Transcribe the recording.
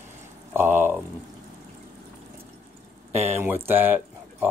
And with that,